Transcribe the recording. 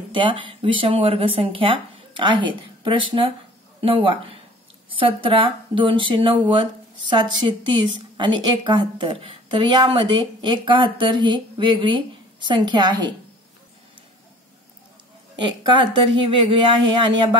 त्या विषम वर्ग संख्या आहेत. प्रश्न नववा, 17, 290, 730 आणि 71. तर यामध्ये 71 ही वेगळी संख्या आहे, 71 ही वेगळी आहे आणि या.